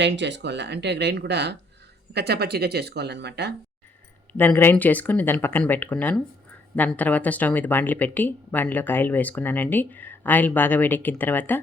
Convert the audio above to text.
Grind చేసుకోవాలి. అంటే grind కూడా కచ్చాపచ్చిగా చేసుకోవాలన్నమాట. దాన్ని గ్రైండ్ చేసుకుని దాన్ని పక్కన పెట్టుకున్నాను. దాని తర్వాత స్టవ్ మీద బాండ్లు పెట్టి బాండ్లోకి ఆయిల్ వేసుకున్నానండి. ఆయిల్ బాగా వేడెక్కిన తర్వాత.